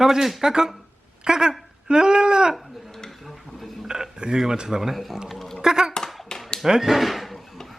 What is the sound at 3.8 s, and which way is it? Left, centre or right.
Speech, centre.